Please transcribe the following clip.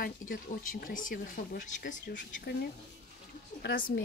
Идет очень красивая хэбэшечка с рюшечками. Размер.